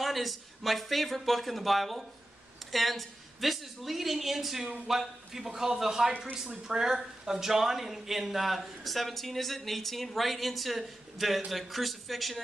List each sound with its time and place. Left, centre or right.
0.0 s a man's voice: centre